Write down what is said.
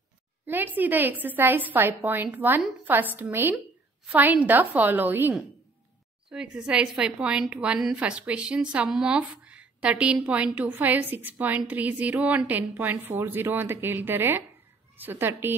Let's see the exercise 5.1. First main, find the following. So exercise 5.1, first question, sum of 13.25, 6.30 and 10.40 ಅಂತ ಕೇಳಿದ್ದಾರೆ. So 13.